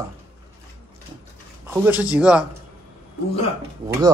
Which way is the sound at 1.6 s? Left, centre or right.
Centre.